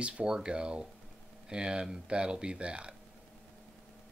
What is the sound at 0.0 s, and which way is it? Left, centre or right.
Speech, centre.